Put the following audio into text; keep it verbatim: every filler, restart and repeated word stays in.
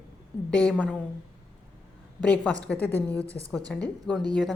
Day మనం బ్రేక్ఫాస్ట్కి అయితే దీన్ని యూజ్ చేసుకోవచ్చండి. ఇదిగోండి, ఈ విధంగా.